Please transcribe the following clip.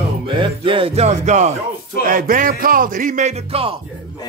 Yeah, Jones gone. Hey, Bam called it. He made the call.